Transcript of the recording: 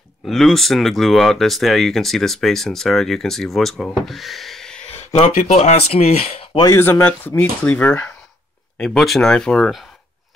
Loosen the glue out. This thing, you can see the space inside. You can see voice coil. Now people ask me, why use a meat cleaver, a butcher knife, or